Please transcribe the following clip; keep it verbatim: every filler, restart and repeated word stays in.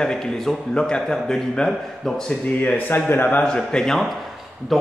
Avec les autres locataires de l'immeuble. Donc, c'est des salles de lavage payantes. Donc,